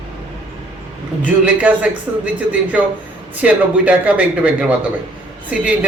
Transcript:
জুলেখাস exchange দিচ্ছে 396 টাকা bank to ব্যাংকের মাধ্যমে। সিটি।